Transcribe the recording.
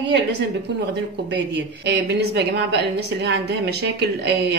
لازم بيكونوا واخدين الكوباية ديت. بالنسبة يا جماعة بقى للناس اللي هي عندها مشاكل.